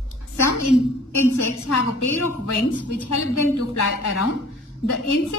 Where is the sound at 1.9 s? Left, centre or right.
Left.